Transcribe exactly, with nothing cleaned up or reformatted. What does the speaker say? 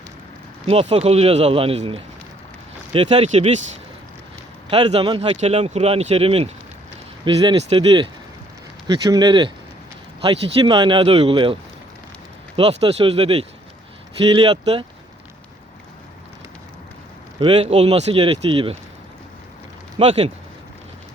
Muvaffak olacağız Allah'ın izniyle. Yeter ki biz her zaman Hak Kelam Kur'an-ı Kerim'in bizden istediği hükümleri hakiki manada uygulayalım. Lafta sözde değil. Fiiliyatta ve olması gerektiği gibi. Bakın.